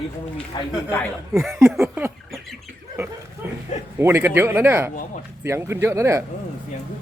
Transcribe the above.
นี่คงไม่มีใครวิ่งได้หรอก โอ้นี่ก็เยอะนะเนี่ย หัวหมด เสียงขึ้นเยอะนะเนี่ย เออเสียงขึ้น